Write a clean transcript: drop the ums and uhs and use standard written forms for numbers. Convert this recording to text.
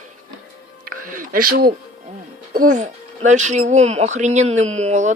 Дальше его охрененный молот.